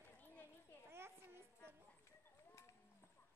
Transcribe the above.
お休みしてる。